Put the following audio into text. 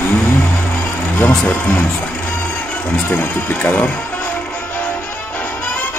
Y vamos a ver cómo nos va con este multiplicador.